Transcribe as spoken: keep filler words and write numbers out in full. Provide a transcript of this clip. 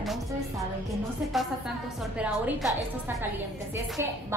No, ustedes saben que no se pasa tanto sol, pero ahorita esto está caliente, así es que